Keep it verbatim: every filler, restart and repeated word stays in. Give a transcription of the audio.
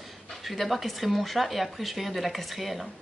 Je vais d'abord castrer mon chat et après je verrai de la castrer elle. Hein.